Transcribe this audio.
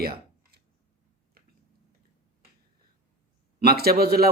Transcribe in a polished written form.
मागच्या बाजूला.